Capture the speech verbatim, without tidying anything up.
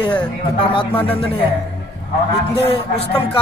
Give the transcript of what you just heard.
है कि परमात्मानंद ने इतने उच्चतम।